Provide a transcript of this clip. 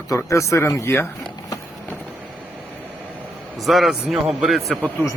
СРНЄ. Зараз з нього береться потужність.